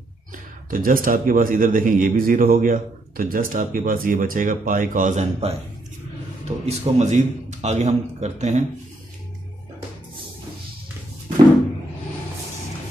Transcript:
तो जस्ट आपके पास इधर देखें ये भी ज़ीरो हो गया, तो जस्ट आपके पास ये बचेगा पाई कॉस एन पाई। तो इसको मज़ीद आगे हम करते हैं।